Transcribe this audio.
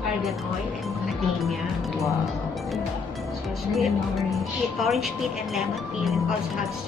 Argan oil and macadamia. Wow. So, orange. Orange peel and lemon peel, and also have